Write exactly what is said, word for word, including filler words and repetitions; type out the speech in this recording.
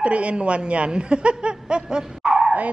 three in one yan. Ay,